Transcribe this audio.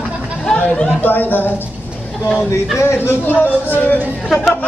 I don't buy that. If only they'd look closer.